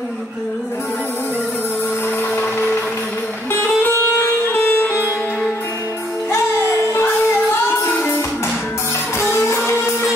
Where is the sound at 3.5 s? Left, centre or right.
Left.